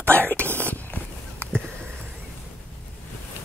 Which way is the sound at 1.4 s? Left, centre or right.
Right.